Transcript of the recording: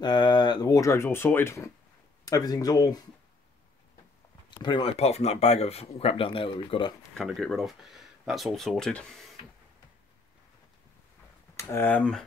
The wardrobe's all sorted. Everything's all pretty much, apart from that bag of crap down there that we've got to kind of get rid of. That's all sorted.